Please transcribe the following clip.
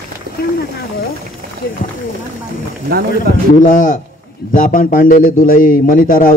दुला जापान पाण्डेले दुलै मनिता राव।